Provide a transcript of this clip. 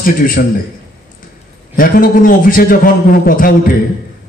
Constitution নেই। এখনো কোনো অফিসে যখন কোনো কথা উঠে,